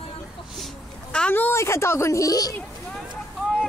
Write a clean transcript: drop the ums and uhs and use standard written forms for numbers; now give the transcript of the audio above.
I'm not like a dog on heat.